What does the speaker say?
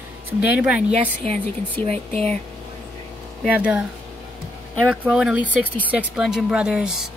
Some Daniel Bryan yes hands you can see right there. We have the Erick Rowan Elite 66 Bludgeon Brothers.